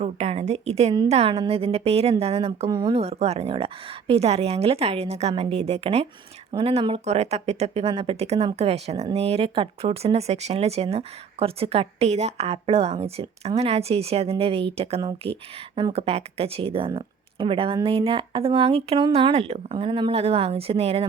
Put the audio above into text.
ഫ്രൂട്ടാണിത്. ഇതെന്താണെന്ന്, ഇതിന്റെ പേരെന്താണെന്ന് നമുക്ക് മൂന്ന് പേർക്കും അറിഞ്ഞുകൂടാ. അപ്പോൾ ഇതറിയാമെങ്കിൽ താഴെ ഒന്ന് കമൻറ്റ് ചെയ്തേക്കണേ. അങ്ങനെ നമ്മൾ കുറേ തപ്പി തപ്പി വന്നപ്പോഴത്തേക്ക് നമുക്ക് വിശന്ന് നേരെ കട്ട് ഫ്രൂട്ട്സിന്റെ സെക്ഷനിൽ ചെന്ന് കുറച്ച് കട്ട് ചെയ്ത ആപ്പിൾ വാങ്ങിച്ചു. അങ്ങനെ ആ ചേച്ചി അതിന്റെ വെയിറ്റൊക്കെ നോക്കി നമുക്ക് പാക്കൊക്കെ ചെയ്ത് തന്നു. ഇവിടെ വന്നു കഴിഞ്ഞാൽ അത് വാങ്ങിക്കണമെന്നാണല്ലോ. അങ്ങനെ നമ്മളത് വാങ്ങിച്ച് നേരെ.